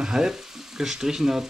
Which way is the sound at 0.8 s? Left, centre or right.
Centre.